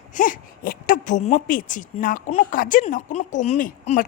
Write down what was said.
হ্যাঁ, একটা বৌমা পেয়েছি, না কোনো কাজের না কোনো কমে আমার।